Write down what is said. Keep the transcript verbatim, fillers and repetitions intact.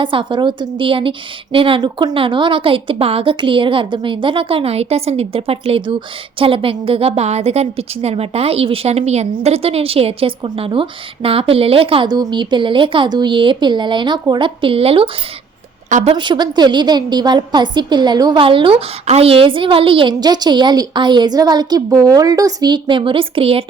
Suffer అవుతుంది అని నేను అనుకున్నానో నాకైతే బాగా క్లియర్గా అర్థమైందో. నాకు ఆ నైట్ అసలు నిద్ర పట్టలేదు, చాలా బెంగగా బాధగా అనిపించింది అనమాట. ఈ విషయాన్ని మీ అందరితో నేను షేర్ చేసుకుంటున్నాను. నా పిల్లలే కాదు, మీ పిల్లలే కాదు, ఏ పిల్లలైనా కూడా పిల్లలు అభం శుభం తెలియదండి. వాళ్ళ పసి పిల్లలు, వాళ్ళు ఆ ఏజ్ని వాళ్ళు ఎంజాయ్ చేయాలి. ఆ ఏజ్లో వాళ్ళకి బోల్డ్ sweet memories create.